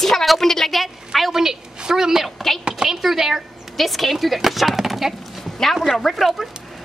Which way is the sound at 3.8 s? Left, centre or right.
Centre.